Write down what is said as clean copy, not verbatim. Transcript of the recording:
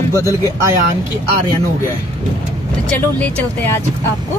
बदल के आयान की आर्यन हो गया है। तो चलो ले चलते हैं आज आपको।